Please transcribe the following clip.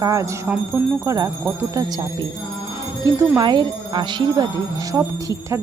কাজ সম্পন্ন করা কতটা চাপের, কিন্তু মায়ের আশীর্বাদে সব ঠিকঠাক।